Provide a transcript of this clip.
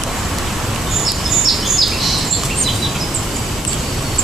(no speech)